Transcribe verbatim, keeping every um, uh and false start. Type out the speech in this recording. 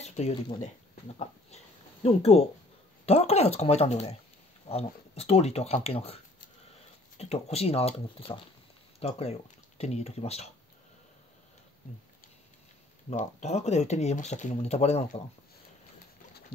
というよりもね、なんか、でも今日、ダークライを捕まえたんだよね。あの、ストーリーとは関係なく。ちょっと欲しいなと思ってさ、ダークライを手に入れときました。うん。まあ、ダークライを手に入れましたっていうのもネタバレなのかな。